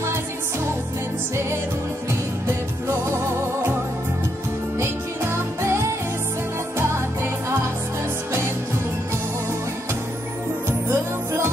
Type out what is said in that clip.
Mai din suflet cerul plin de flori. Ne închinăm pe sănătate astăzi pentru voi. În